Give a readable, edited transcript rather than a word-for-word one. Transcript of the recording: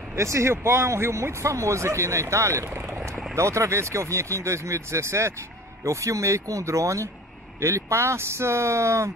Esse Rio Pó é um rio muito famoso aqui na Itália. Da outra vez que eu vim aqui em 2017, eu filmei com o drone. Ele passa.